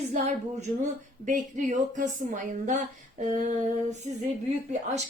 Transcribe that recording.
İkizler Burcu'nu bekliyor. Kasım ayında sizi büyük bir aşk.